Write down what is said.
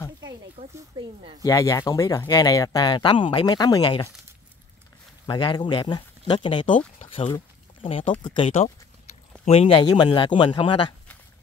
Cái cây này có trước tiên nè. Dạ dạ con biết rồi. Cây này là tám bảy mấy 80 ngày rồi. Mà gai nó cũng đẹp nữa. Đất trên đây tốt thật sự luôn. Cái này tốt, cực kỳ tốt. Nguyên này với mình là của mình không hả ta?